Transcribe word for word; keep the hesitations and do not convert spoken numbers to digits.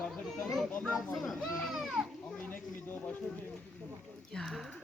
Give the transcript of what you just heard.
Ya.